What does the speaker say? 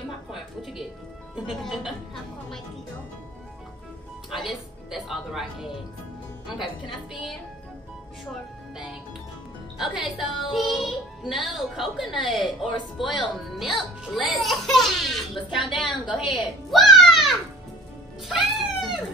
Popcorn. What you get? Popcorn might go. I guess that's all the right eggs. Okay, can I spin? Sure. Thanks. Okay, so no coconut or spoiled milk. Let's see. Let's count down. Go ahead. 1, 2.